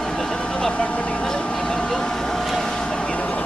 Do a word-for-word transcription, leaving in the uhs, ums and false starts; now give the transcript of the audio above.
Entonces, no apartment.